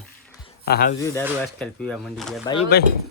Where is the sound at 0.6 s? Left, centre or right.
Left.